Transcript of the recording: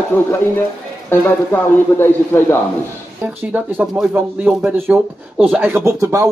Oekraïne. En wij betalen hier voor deze twee dames. Zie je dat? Is dat mooi van Leon Beddeshop? Onze eigen Bob de Bouwer.